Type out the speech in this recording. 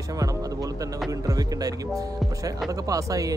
വേണം. അതുപോലെ തന്നെ ഒരു ഇന്റർവ്യൂ ഒക്കെ ഉണ്ടായിരിക്കും. പക്ഷേ അതൊക്കെ പാസ്സായി.